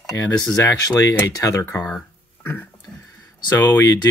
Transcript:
And this is actually a tether car. So what you do